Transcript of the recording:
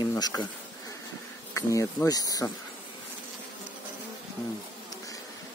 Немножко к ней относится.